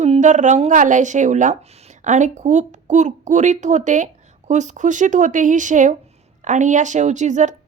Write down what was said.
सुंदर रंग आलाय शेवला आणि खूप कुरकुरीत होते, खुसखुशीत होते ही शेव. आणि या शेवची जर